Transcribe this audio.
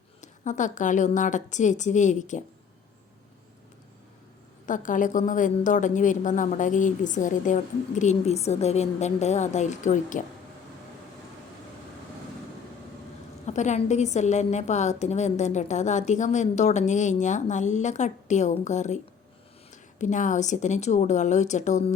ആ തക്കാളി ഒന്ന് അടച്ച് വെച്ച് വേവിക്കാം. തക്കാളിയൊക്കെ ഒന്ന് വെന്തുടഞ്ഞ് വരുമ്പോൾ നമ്മുടെ ഗ്രീൻ പീസ് കറി ഗ്രീൻ പീസ് ഇത് വെന്തുണ്ട്, അത് അതിലേക്ക് ഒഴിക്കാം. അപ്പോൾ 2 വിസിലിൽ തന്നെ പാകത്തിന് വെന്തുണ്ട് കേട്ടോ. അത് അധികം വെന്തുടഞ്ഞ് കഴിഞ്ഞാൽ നല്ല കട്ടിയാവും കറി. പിന്നെ ആവശ്യത്തിന് ചൂടുവെള്ളം ഒഴിച്ചിട്ട് ഒന്ന്